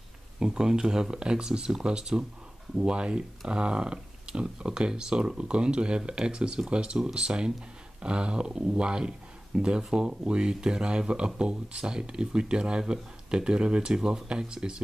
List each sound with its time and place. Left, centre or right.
0.4 s speech: centre